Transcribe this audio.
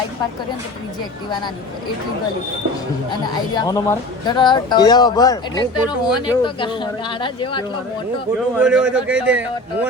Bike park કર્યો ને તો ત્રીજી એક્ટિવા ના નીકળે એટલી ગલી અને આઈ કોનો મારે? એટલે તેનો હોર્ન એક તો ગાડા જેવો આટલો મોટો. ખોટું બોલ્યો હોય તો કહી દે. હું.